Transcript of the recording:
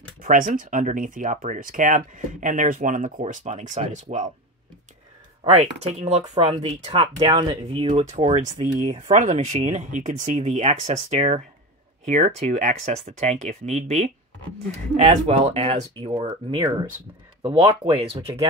present underneath the operator's cab, and there's one on the corresponding side as well. All right, taking a look from the top-down view towards the front of the machine, you can see the access stair here to access the tank if need be, as well as your mirrors. The walkways, which again